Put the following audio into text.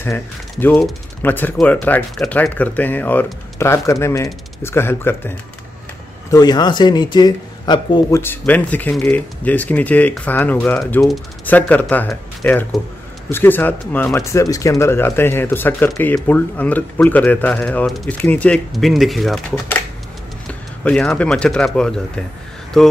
हैं जो मच्छर को अट्रैक्ट करते हैं और ट्रैप करने में इसका हेल्प करते हैं। तो यहाँ से नीचे आपको कुछ वेंट दिखेंगे, जो इसके नीचे एक फ़ैन होगा जो सक करता है एयर को। उसके साथ मच्छर जब इसके अंदर आ जाते हैं तो सक करके ये पुल अंदर पुल कर देता है और इसके नीचे एक बिन दिखेगा आपको और यहाँ पे मच्छर ट्रैप हो जाते हैं। तो।